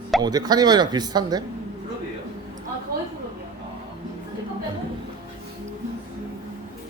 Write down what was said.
내 카니발이랑 비슷한데? 풀업이에요? 아, 거의 full up이요. 스피커 빼고.